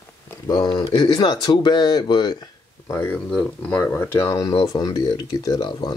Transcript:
But it's not too bad, but like a little mark right there. I don't know if I'm gonna be able to get that off.